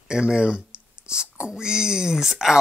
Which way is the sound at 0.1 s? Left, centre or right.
Centre.